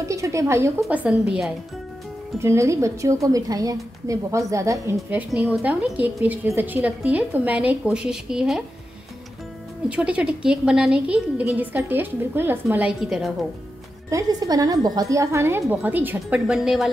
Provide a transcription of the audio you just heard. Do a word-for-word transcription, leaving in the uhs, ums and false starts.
छोटे छोटे भाइयों को पसंद भी आए। जनरली बच्चों को मिठाइयाँ में बहुत ज़्यादा इंटरेस्ट नहीं होता है, उन्हें केक पेस्ट्रीज अच्छी लगती है। तो मैंने कोशिश की है छोटे छोटे केक बनाने की, लेकिन जिसका टेस्ट बिल्कुल रसमलाई की तरह हो। फ्रेंड्स, इसे बनाना बहुत ही आसान है, बहुत ही झटपट बनने वाला।